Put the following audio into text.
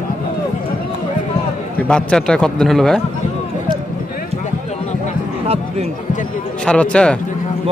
বাচ্চাটা কতদিন হলো ভাই? 7 দিন। ষাঁড় বাচ্চা?